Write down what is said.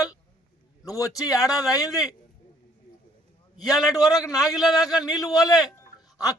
నువ్వు వచ్చి ఏడాది అయింది, ఇవాళ వరకు నాగిల దాకా నీళ్లు పోలే. ఆ.